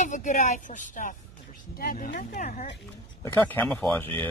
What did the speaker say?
Have a good eye for stuff. Dad, they're not gonna hurt you. Look how camouflaged he is.